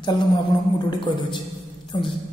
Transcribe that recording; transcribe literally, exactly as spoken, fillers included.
ଚାଲନ୍ତୁ, ମୁଁ ଆପଣଙ୍କୁ ଗୋଟେ ଗୋଟେ କହିଦେଉଛି। ଦେଖନ୍ତୁ।